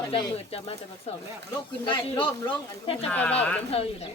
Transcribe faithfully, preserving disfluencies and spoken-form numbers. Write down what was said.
จะมือจะมาจากปักสอง โลกขึ้นได้ล่มลงอัน แค่จะไปเบาน้ำเธออยู่ไหน